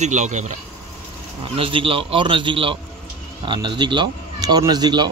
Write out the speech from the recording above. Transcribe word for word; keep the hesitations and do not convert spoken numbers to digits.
नज़दीक लाओ कैमरा, हाँ नज़दीक लाओ और नज़दीक लाओ, हाँ नज़दीक लाओ और नज़दीक लाओ।